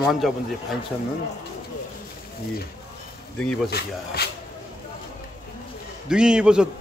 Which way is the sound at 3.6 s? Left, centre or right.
Left.